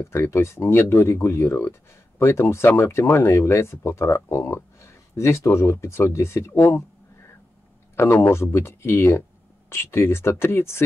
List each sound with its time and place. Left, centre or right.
0.0 s speech: left
7.9 s speech: left